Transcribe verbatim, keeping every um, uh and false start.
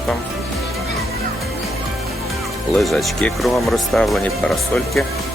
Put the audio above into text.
Лежачки кругом розставлені, парасольки.